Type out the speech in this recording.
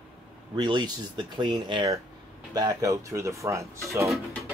releases the clean air back out through the front. So